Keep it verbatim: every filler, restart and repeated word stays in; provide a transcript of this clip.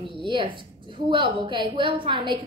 Yes, whoever, okay? Whoever trying to make you.